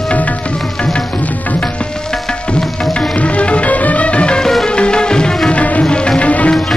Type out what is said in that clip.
(no speech)